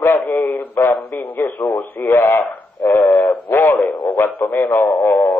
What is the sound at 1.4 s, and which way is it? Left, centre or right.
Speech, left.